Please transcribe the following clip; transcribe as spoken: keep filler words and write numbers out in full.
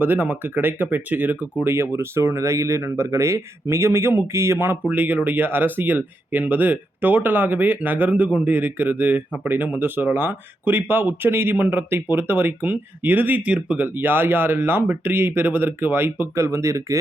நமக்கு கிடைக்க பெற்று இருக்கக்கூடிய ஒரு சூழ்நிலையிலே நண்பர்களே, மிக மிக முக்கியமான புள்ளிகளுடைய அரசியல் என்பது டோட்டலாகவே நகர்ந்து கொண்டு இருக்கிறது அப்படின்னு வந்து சொல்லலாம். குறிப்பாக உச்சநீதிமன்றத்தை பொறுத்த வரைக்கும் இறுதி தீர்ப்புகள் யார் யாரெல்லாம் வெற்றியை பெறுவதற்கு வாய்ப்புகள் வந்து இருக்கு.